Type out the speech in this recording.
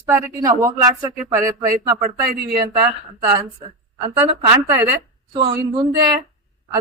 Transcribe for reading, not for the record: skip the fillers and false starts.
ಡಿಸ್ಪ್ಯಾರಿಟಿನ ಹೋಗ್ಲಾಡ್ಸಕ್ಕೆ ಪ್ರಯತ್ನ ಪಡ್ತಾ ಇದೀವಿ ಅಂತಾನು ಕಾಣ್ತಾ ಇದೆ. ಸೊ ಇನ್ ಮುಂದೆ.